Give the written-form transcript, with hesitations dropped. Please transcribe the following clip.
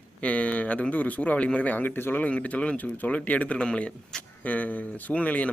அது வந்து ஒரு சூறாவளி மாதிரி தான். அங்கிட்டு சொல்லலாம் இங்கிட்டு சொல்லலாம் சொல்லட்டி எடுத்துரு நம்மளைய. சூழ்நிலையை.